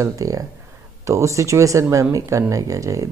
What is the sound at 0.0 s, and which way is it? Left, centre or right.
Speech, right.